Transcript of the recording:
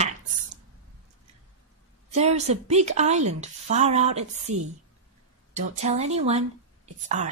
Cats. There's a big island far out at sea. Don't tell anyone, it's our